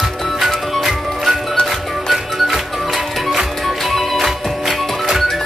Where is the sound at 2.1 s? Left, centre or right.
Centre.